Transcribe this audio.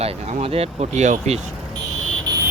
আমাদের পটিয়া অফিস।